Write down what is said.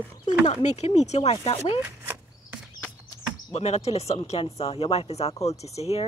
will not make you meet your wife that way. But mi a go tell yuh something, Cancer. Your wife is a cultist, yuh hear?